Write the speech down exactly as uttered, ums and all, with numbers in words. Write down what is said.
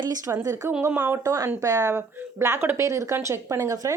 List வந்திருக்கு. உங்கள் மாவட்டம் அண்ட் பிளாக்கோட பேர் இருக்கான்னு செக் பண்ணுங்கள் ஃப்ரெண்ட்ஸ்.